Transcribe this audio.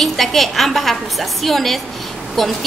Vista que ambas acusaciones contienen.